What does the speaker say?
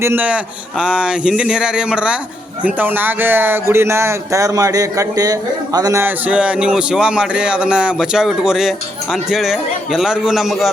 ಹಿಂದಿನ ಹಿರಿಯರು ಏನು ಮಾಡ್ರ, ಇಂಥವು ನಾಗ ಗುಡಿನ ತಯಾರು ಮಾಡಿ ಕಟ್ಟಿ ಅದನ್ನು ನೀವು ಸೇವಾ ಮಾಡಿರಿ, ಅದನ್ನು ಬಚಾವ್ ಇಟ್ಕೋರಿ ಅಂಥೇಳಿ ಎಲ್ಲರಿಗೂ ನಮ್ಗೆ.